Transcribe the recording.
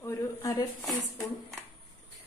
ഒരു അര ടീസ്പൂൺ.